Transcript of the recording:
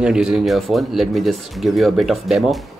And using your phone. Let me just give you a bit of demo.